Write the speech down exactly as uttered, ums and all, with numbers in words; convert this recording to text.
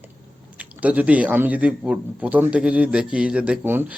তো যদি আমি যদি প্রথম থেকে যদি দেখি যে দেখুন।